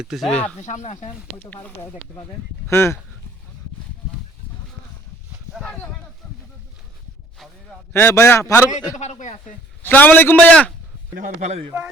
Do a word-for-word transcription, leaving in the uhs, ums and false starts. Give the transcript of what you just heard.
দেখতেছি ভাইয়া। আপনি সামনে আসেন, হয়তো ফারুক ভাই দেখতে পাবেন। হ্যাঁ হ্যাঁ ভাইয়া, ফারুক। এই যে ফারুক ভাই আছে। আসসালামু আলাইকুম ভাইয়া।